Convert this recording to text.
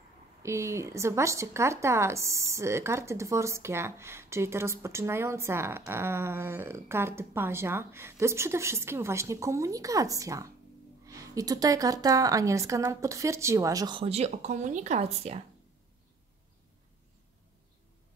I zobaczcie, karty dworskie, czyli te rozpoczynające karty pazia, to jest przede wszystkim właśnie komunikacja. I tutaj karta anielska nam potwierdziła, że chodzi o komunikację.